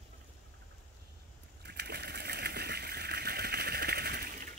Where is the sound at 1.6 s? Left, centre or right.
Right.